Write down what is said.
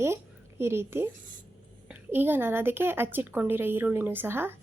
ಈ ರೀತಿ. ಈಗ ನಾನು ಅದಕ್ಕೆ ಹಚ್ಚಿಟ್ಕೊಂಡಿರೋ ಈರುಳ್ಳಿನೂ ಸಹ.